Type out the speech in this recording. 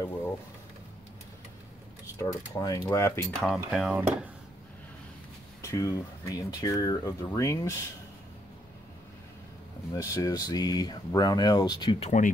I will start applying lapping compound to the interior of the rings. And this is the Brownells 220